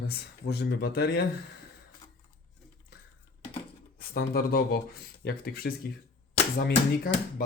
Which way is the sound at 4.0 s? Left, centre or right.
Left.